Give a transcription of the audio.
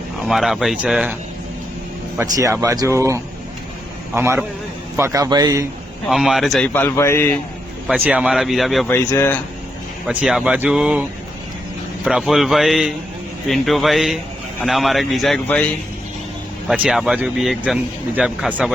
અમારા ભાઈ છે. પછી આ બાજુ અમાર પકાભાઈ, અમારે જયપાલભાઈ, પછી અમારા બીજા બે ભાઈ છે. પછી આ બાજુ પ્રફુલભાઈ, પિન્ટુભાઈ અને અમારા એક બીજા એક ભાઈ. પછી આ બાજુ બી એક જણ બીજા ખાસા.